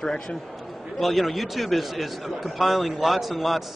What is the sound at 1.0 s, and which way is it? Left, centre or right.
A man's voice, centre.